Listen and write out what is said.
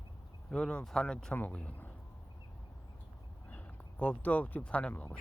요런 파내 쳐먹어요. 겁도 없이 파내 먹어요.